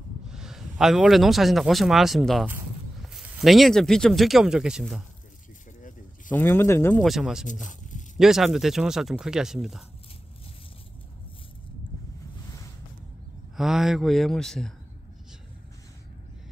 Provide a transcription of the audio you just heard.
아, 원래 농사진다 고생 많았습니다. 내년에 좀 비 좀 적게 오면 좋겠습니다. 농민분들이 너무 고생 많습니다. 여기 사람도 대충 농사 좀 크게 하십니다. 아이고, 예물세.